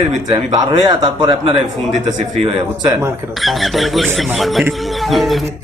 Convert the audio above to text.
ভিতরে আমি বার হইয়া তারপরে আপনার ফোন দিতেছি ফ্রি হইয়া, বুঝছেন? মার্কেট।